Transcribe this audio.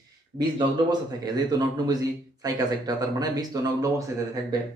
বীজ নগ্ন অবস্থা থাকে, যেহেতু নগ্নবীজি সাইকাস একটা, তার মানে বীজ তো নগ্ন অবস্থায় থাকবে।